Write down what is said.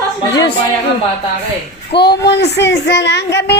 Diyos Magpabaya ka, bata ka eh. Common sense na lang kami.